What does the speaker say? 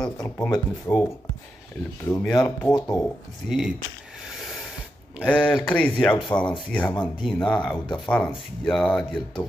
ربما تنفعو ال premier poteau. زيد الكريزي عاود فرنسي، هاماندينا عاودة فرنسية ديال.